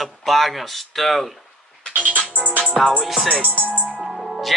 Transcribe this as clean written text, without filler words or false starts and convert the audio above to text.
A banger still. Now what you say?